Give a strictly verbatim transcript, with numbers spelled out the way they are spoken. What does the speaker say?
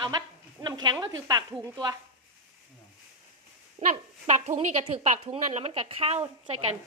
เอามาน้ำแข็งก็ถือปากถุงตัว น้ำปากถุงนี่ก็ถือปากถุงนั่นแล้วมันก็เข้าใส่กัน